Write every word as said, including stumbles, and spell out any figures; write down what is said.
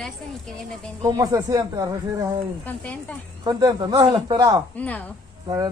Gracias y que Dios les bendiga. ¿Cómo se siente al recibir ahí? Contenta. Contenta, ¿no se lo esperaba? No. La verdad.